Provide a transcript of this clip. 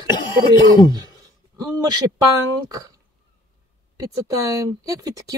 Мъшепанк, Пица Тайм, някакви такива.